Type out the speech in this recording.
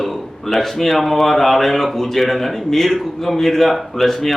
లక్ష్మీ అమ్మవారి ఆలయంలో పూజ చేయడం కానీ, మీరుగా లక్ష్మీ.